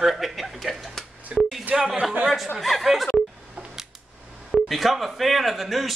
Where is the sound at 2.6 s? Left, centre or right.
Centre.